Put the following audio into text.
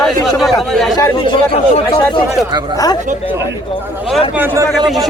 300 টাকা, 350 টাকা, 350, হ্যাঁ, 350 টাকা, 300।